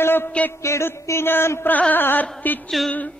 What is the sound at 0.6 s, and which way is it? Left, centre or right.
Speech, left.